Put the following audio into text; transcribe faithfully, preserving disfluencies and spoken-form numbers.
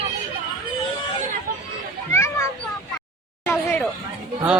હા.